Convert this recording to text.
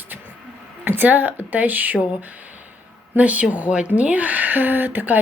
Це те, що на сьогодні така.